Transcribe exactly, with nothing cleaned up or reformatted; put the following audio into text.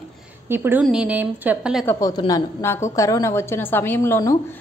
ఇప్పుడు నేనేం చెప్పలేకపోతున్నాను. నాకు కరోనా వచ్చిన సమయంలోనూ.